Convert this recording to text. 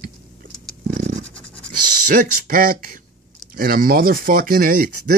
Six pack and a motherfucking 8.